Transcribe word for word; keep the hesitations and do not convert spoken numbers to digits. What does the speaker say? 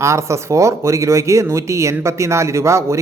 R S S four ഒരു കിലോയ്ക്ക് നൂറ്റി എൺപത്തിനാല് രൂപ ഒരു.